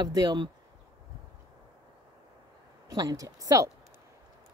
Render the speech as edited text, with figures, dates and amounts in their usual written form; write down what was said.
Them planted. So.